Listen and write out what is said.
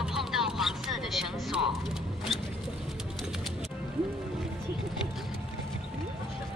碰到黄色的绳索。